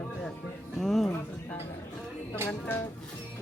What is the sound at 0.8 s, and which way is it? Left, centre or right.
Music, centre.